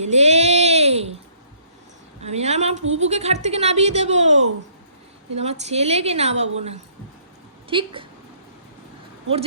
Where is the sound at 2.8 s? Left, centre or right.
Right.